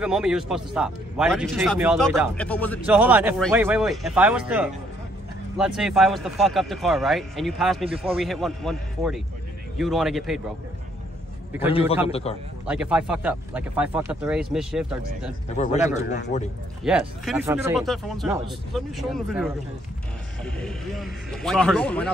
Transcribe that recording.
Moment you were supposed to stop. Why did you chase me all the way down? If it wasn't So hold on. Wait. If I was to, let's say if I was to fuck up the car, right, and you passed me before we hit 140, you would want to get paid, bro. Because you would come up the car. Like if I fucked up, the race, misshift, or whatever. If we're racing to 140. Yes. Can you forget about that for 1 second? No, just let me show him the video again. Sorry.